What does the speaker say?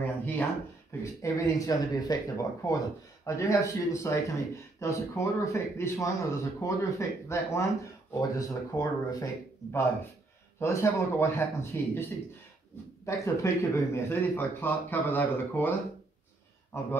Around here, because everything's going to be affected by a quarter. I do have students say to me, does a quarter affect this one, or does a quarter affect that one, or does the quarter affect both? So let's have a look at what happens here. Just back to the peekaboo method, if I cover it over the quarter, I've got